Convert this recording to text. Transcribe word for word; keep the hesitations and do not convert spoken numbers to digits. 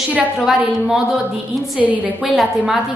Riuscire a trovare il modo di inserire quella tematica.